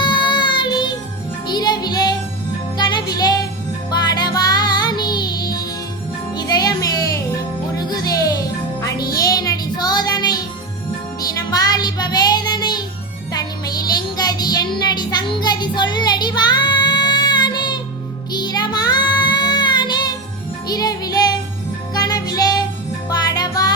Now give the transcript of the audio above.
இரவிலே கனவிலே பாடவாணி. இதயமே உருகுதே அடியே நடி சோதனை, தினம் வாலிப வேதனை, தனிமையில் எங்கதி என்னடி சங்கதி சொல்லடி வானே கீரவானே. இரவிலே கனவிலே பாடவா.